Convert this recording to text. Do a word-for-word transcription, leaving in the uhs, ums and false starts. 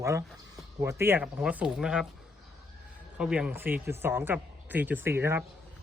หัว หัวเตี้ยกับหัวสูงนะครับ เขาเหวี่ยง สี่จุดสอง กับ สี่จุดสี่ นะครับ